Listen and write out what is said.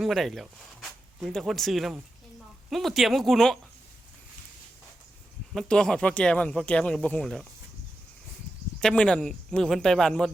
มึงบ่ได้แล้ว กูมีแต่คนซื้อนำ เห็นบ่ มึงบ่เตรียมกับกูเนาะ มันตั๋วฮอดพ่อแก่มัน พ่อแก่มันก็บ่ฮู้แล้ว แต่มื้อนั้น มื้อเพิ่นไปบ้านมด